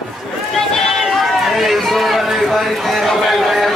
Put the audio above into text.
Hey, what's going on, everybody, man? Hope everybody.